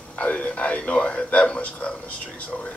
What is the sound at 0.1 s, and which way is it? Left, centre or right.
A man's voice, left.